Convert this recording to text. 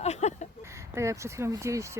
Tak jak przed chwilą widzieliście.